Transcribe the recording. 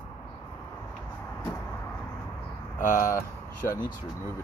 Shit, I need to remove it.